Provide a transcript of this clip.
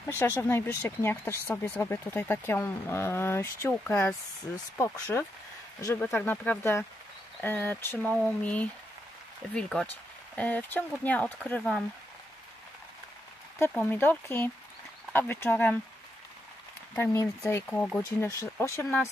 Myślę, że w najbliższych dniach też sobie zrobię tutaj taką ściółkę z pokrzyw, żeby tak naprawdę trzymało mi wilgoć. W ciągu dnia odkrywam te pomidorki, a wieczorem, tak mniej więcej koło godziny 18,